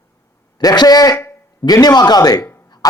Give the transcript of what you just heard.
രക്ഷയെ ഗണ്യമാക്കാതെ.